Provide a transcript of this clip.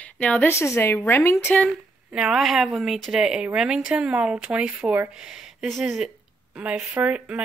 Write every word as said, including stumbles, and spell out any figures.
Now this is a Remington. Now I have with me today a Remington Model twenty-four. This is my first, my